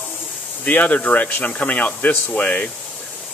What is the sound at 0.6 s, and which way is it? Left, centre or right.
Speech, left.